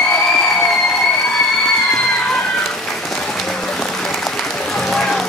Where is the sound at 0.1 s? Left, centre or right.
Centre.